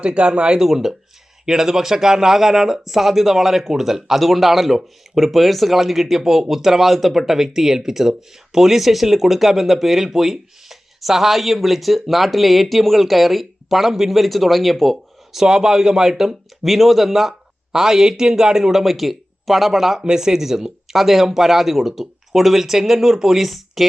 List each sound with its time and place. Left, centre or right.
0.0 s speech: right
0.6 s speech: centre
15.3 s speech: centre
16.6 s speech: centre